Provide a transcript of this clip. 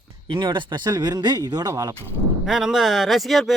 இன்னையோட ஸ்பெஷல் விருந்து இதோட வாழைப்பழம். நம்ம ரசிகர்.